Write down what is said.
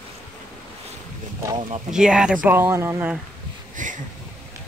They're balling up. Yeah, they're balling on the.